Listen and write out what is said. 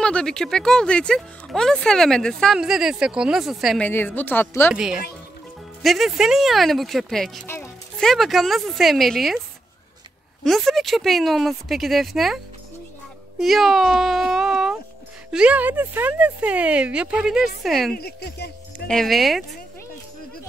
Olmadığı bir köpek olduğu için onu sevemedi. Sen bize destek ol. Nasıl sevmeliyiz bu tatlı diye. Defne senin yani bu köpek. Evet. Sev bakalım nasıl sevmeliyiz? Nasıl bir köpeğin olması peki Defne? Güzel. Ya. Rüya hadi sen de sev. Yapabilirsin. Evet.